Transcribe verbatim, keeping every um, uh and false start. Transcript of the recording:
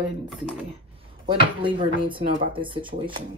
Ahead and see. What does Libra need to know about this situation?